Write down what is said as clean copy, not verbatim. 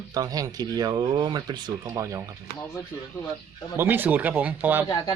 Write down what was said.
ต้องแห้งทีเดียว มันเป็นสูตรของบ่าวหยองครับผม บ่เป็นสูตรคือว่า บ่มีสูตรครับผม เพราะว่า ธรรมชาติ